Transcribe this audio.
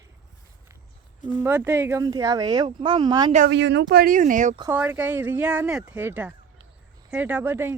બધે ગમથી આવે. એવું માંડવિયું ઉપડ્યું ને એવું ખડ કઈ રહ્યા ને હેઠા હેઠા બધા.